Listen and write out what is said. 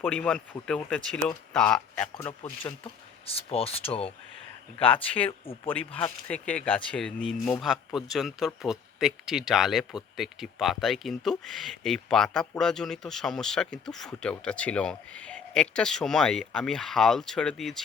পরিমাণ ফুটে উঠেছিল তা এখনও পর্যন্ত স্পষ্ট। গাছের উপরিভাগ থেকে গাছের নিম্নভাগ পর্যন্ত প্রত্যেকটি ডালে, প্রত্যেকটি পাতায় কিন্তু এই পাতা পোড়াজনিত সমস্যা কিন্তু ফুটে উঠেছিল। একটা সময় আমি হাল ছেড়ে দিয়েছি।